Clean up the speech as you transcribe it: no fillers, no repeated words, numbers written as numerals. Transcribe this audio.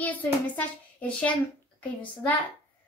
Io sou message ir šen kai visada.